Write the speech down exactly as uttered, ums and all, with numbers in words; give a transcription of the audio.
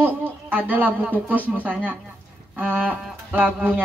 Ada labu kukus misalnya, uh, labunya.